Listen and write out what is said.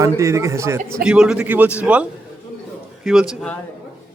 Aunty এদিকে হেসে যাচ্ছে। কি বলবি তুই? কি বলছিস বল, কি বলছিস?